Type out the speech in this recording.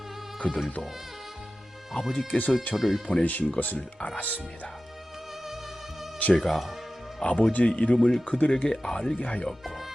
그들도 아버지께서 저를 보내신 것을 알았습니다. 제가 아버지의 이름을 그들에게 알게 하였고,